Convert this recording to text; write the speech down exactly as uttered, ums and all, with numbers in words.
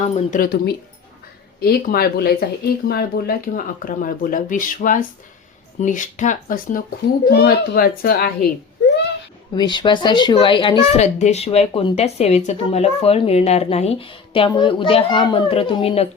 मंत्र तुम्ही एक माळ बोलायचा आहे. एक माळ बोला किंवा अकरा माळ बोला. विश्वास, निष्ठा असणं खूप महत्त्वाचं आहे. विश्वासाशिवाय आणि श्रद्धेशिवाय कोणत्याच सेवेचं तुम्हाला फळ मिळणार नाही. त्यामुळे उद्या हा मंत्र तुम्ही नक्की.